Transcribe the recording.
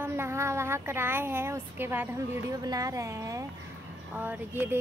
हम नहा वहा कराए हैं, उसके बाद हम वीडियो बना रहे हैं। और ये।